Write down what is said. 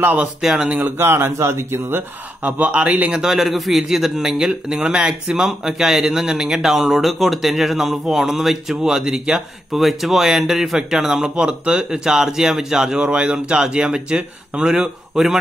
അവസ്ഥയാണ് നിങ്ങൾക്ക് കാണാൻ സാധിക്കുന്നത്. അപ്പോൾ അറിയില്ല, ഇങ്ങനത്തെ വല്ലവർക്കും ഫീൽ ചെയ്തിട്ടുണ്ടെങ്കിൽ നിങ്ങൾ മാക്സിമം കാര്യം എന്ന് പറഞ്ഞിട്ടുണ്ടെങ്കിൽ ഡൗൺലോഡ് കൊടുത്തതിന് ശേഷം നമ്മൾ ഫോണൊന്ന് വെച്ച് പോവാതിരിക്കുക. ഇപ്പോൾ വെച്ച് പോയതിന്റെ ഒരു ഇഫക്റ്റാണ് നമ്മൾ പുറത്ത് ചാർജ് ചെയ്യാൻ വെച്ച്, ചാർജ് കുറവായതുകൊണ്ട് ചാർജ് ചെയ്യാൻ വെച്ച് നമ്മളൊരു ഒരു